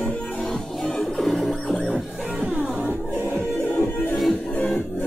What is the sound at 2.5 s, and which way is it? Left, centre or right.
Music, right.